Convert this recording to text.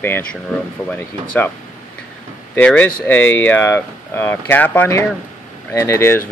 Expansion room for when it heats up. There is a cap on here, and it is